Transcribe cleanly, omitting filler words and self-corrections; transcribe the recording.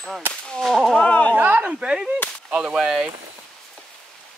Oh, got him, baby. Other way.